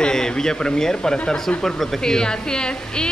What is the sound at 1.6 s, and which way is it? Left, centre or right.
Speech, centre.